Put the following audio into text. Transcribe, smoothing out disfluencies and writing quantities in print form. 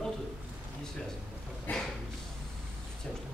Работу, не связанную пока с тем, что.